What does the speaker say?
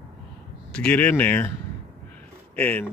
to get in there and